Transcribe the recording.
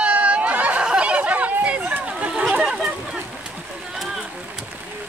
Stay strong, stay strong.